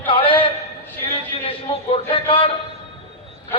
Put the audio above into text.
Kale, Shirishji Deshmukh Gorthekar.